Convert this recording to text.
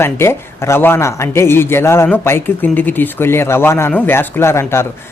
అంటే రవాణా, అంటే ఈ జలాలను పైకి కిందికి తీసుకెళ్లే రవాణాను వాస్కులర్ అంటారు.